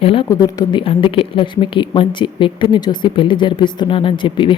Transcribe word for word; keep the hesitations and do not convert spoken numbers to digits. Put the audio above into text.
ఎలా కుదురుతుంది? అందుకే లక్ష్మికి మంచి వ్యక్తిని చూసి పెళ్లి జరిపిస్తున్నానని చెప్పి.